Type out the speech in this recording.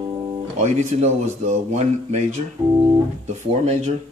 All you need to know is the 1 major, the 4 major,